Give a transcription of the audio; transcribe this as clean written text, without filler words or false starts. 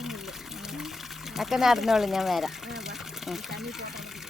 ഒക്കെ നടന്നോളൂ, ഞാൻ വരാം.